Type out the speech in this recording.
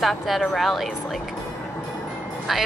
Stopped at a Rally's. Like, I